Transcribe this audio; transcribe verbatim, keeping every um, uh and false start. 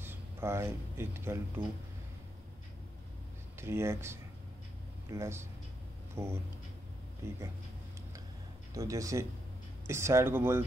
Five equal to three x plus four, ठीक है। तो जैसे इस साइड को बोल।